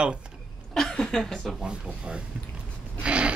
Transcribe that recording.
That's the wonderful part.